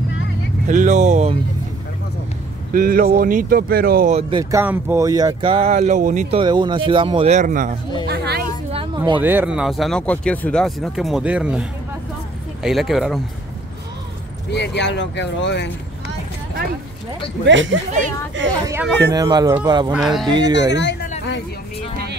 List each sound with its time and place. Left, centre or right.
0.7 s speech: right
2.7 s speech: right
6.4 s speech: centre; by 7.7 s right
8.1 s a sound: right
8.7 s a sound: right
9.2 s speech: centre
12.6 s speech: centre
14.5 s speech: left
17.5 s speech: right
19.1 s speech: centre
19.9 s speech: centre
20.2 s speech: centre
20.7 s speech: left